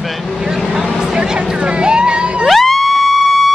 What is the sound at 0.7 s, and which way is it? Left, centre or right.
Speech, centre.